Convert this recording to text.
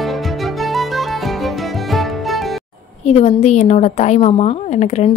இது வந்து என்னோடய தாய் மாமா. எனக்கு 2